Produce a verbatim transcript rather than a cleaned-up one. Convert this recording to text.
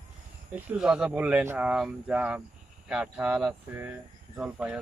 একটু যা যা বললেন, আম, জাম, কাঁঠাল আছে, জলপাই।